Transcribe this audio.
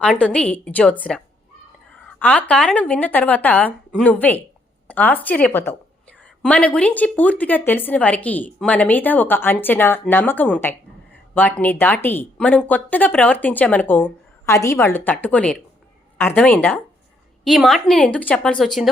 అంటుంది జ్యోత్స్న. ఆ కారణం విన్న తర్వాత నువ్వే ఆశ్చర్యపోతావు. మన గురించి పూర్తిగా తెలిసిన వారికి మన మీద ఒక అంచనా, నమ్మకం ఉంటాయి. వాటిని దాటి మనం కొత్తగా ప్రవర్తించామనుకో, అది వాళ్ళు తట్టుకోలేరు. అర్థమైందా ఈ మాట నేను ఎందుకు చెప్పాల్సి వచ్చిందో?